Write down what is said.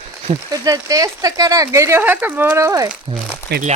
એટલે ટેસ્ટ કરા ગર્યો હોય કે મોરો હોય. એટલે.